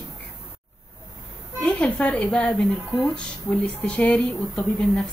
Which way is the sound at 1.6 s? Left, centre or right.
Centre.